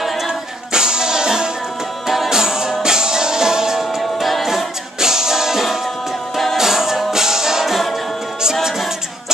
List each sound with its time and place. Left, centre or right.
0.3 s music: centre
4.0 s a capella: centre
4.5 s music: centre